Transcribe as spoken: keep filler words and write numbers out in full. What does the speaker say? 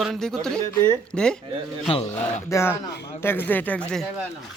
দি কুতুরি দে, দেখা, ট্যাক্স দে, ট্যাক্স দে।